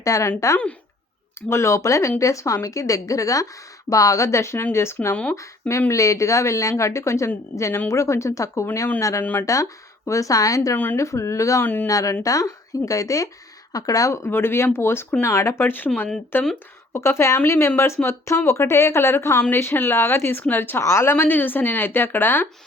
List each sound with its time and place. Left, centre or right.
0.0 s speech: left
9.2 s a woman's voice: left
10.1 s speech: left
11.6 s a woman's voice: left
11.9 s speech: left
14.3 s a woman's voice: left